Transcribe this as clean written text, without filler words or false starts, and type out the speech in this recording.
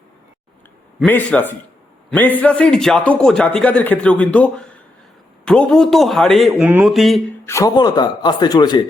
মেষ রাশি। মেষ রাশির জাতক ও জাতিকাদের ক্ষেত্রেও কিন্তু প্রভূত হারে উন্নতি, সফলতা আসতে চলেছে।